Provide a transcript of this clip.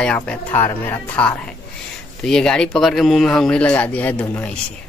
यहाँ पे थार, मेरा थार है। तो ये गाड़ी पकड़ के मुंह में अंगुली लगा दिया है दोनों ऐसे।